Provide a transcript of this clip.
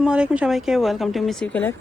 আসসালামু আলাইকুম সবাইকে, welcome to Miss UK life.